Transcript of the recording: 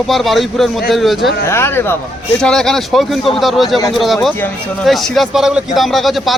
পার বারুইপুরের মধ্যে রয়েছে। হ্যাঁ রে বাবা। এছাড়া এখানে শৌখিন কবিতা রয়েছে বন্ধুরা দেখো। এই সিরাজ পাড়াগুলো কি দাম রাখা হচ্ছে পার?